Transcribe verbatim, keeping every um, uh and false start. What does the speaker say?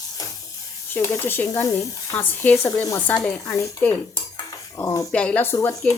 शेवग्याच्या शेंगांनी हा हे सगळे मसाले आणि तेल प्यायला सुरुवात केली.